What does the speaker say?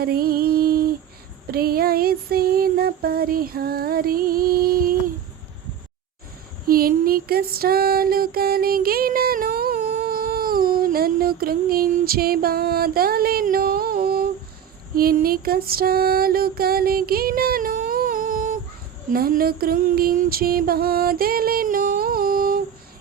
ప్రియ యేసే నా పరిహారి. ఎన్ని కష్టాలు కలిగినను, నన్ను కృంగించే బాధలెన్నో. ఎన్ని కష్టాలు కలిగినను, నన్ను కృంగించే బాధలెన్నో.